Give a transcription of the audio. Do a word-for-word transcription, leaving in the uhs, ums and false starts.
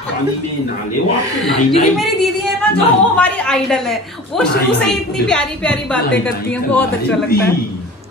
पानी में नहा ले आप। क्योंकि मेरी दीदी है ना जो, वो हमारी आइडल है, वो शुरू से ही इतनी प्यारी प्यारी बातें करती है, बहुत अच्छा लगता है।